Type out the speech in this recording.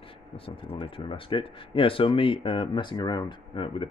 That's something we'll need to investigate. Yeah, so me messing around with the